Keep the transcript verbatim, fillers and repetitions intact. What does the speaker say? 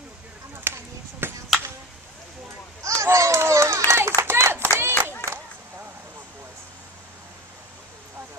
I'm a financial counselor for. Oh, nice job, Zane! Come on, boys.